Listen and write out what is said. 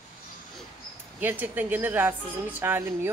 Gerçekten gene rahatsızım. Hiç halim yok.